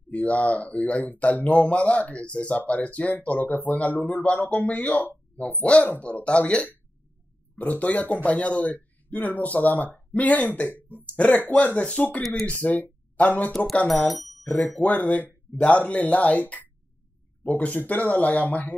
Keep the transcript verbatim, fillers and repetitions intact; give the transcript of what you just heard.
Iba, iba un tal nómada que se desapareció, todo lo que fue en el lunes urbano conmigo, no fueron, pero está bien. Pero estoy acompañado de, de una hermosa dama. Mi gente, recuerde suscribirse a nuestro canal. Recuerde darle like, porque si usted le da like a más gente,